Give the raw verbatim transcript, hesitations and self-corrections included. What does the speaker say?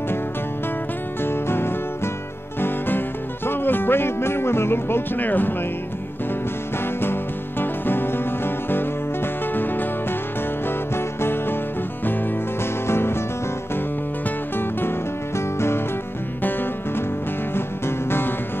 Some of those brave men and women in little boats and airplanes.